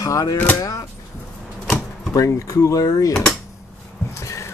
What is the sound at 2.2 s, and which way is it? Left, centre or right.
Speech, left.